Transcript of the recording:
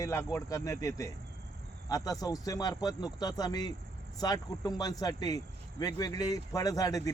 लागवड करण्यात येते. आता संस्थेमार्फत नुकताच आम्ही 60 कुटुंबांसाठी वेगवेगळी फळझाडे दिली.